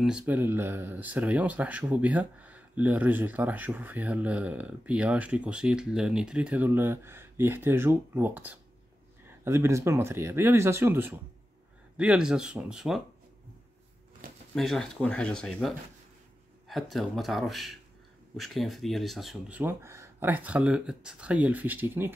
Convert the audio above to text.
بالنسبة لل surveillance راح نشوفوا بها ال résultat، راح نشوفوا فيها ال pH، leucocytes، ال nitrite، هذو اللي يحتاجوا الوقت. هذه بالنسبة لل matériel. Réalisation de soins، réalisation de soins ماهيش راح تكون حاجة صعيبة، حتى وما تعرفش واش كاين في réalisation de soins، راح تتخيل fiche technique.